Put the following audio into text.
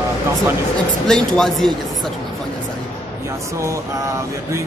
Company. So, explain to us hiyo yenye sasa tunafanya sasa hivi. Yeah, so we are doing